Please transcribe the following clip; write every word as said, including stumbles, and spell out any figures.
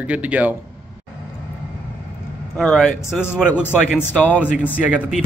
You're good to go. All right, so this is what it looks like installed. As you can see, I got the P.